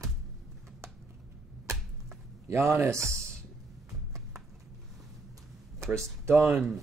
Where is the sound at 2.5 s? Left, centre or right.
Right.